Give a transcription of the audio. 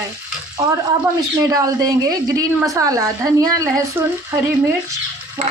और अब हम इसमें डाल देंगे ग्रीन मसाला, धनिया, लहसुन, हरी मिर्च।